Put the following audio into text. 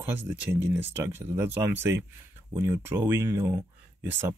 cause the change in the structure. So that's why I'm saying when you're drawing your